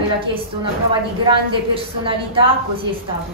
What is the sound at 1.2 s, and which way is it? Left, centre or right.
A woman's voice, centre.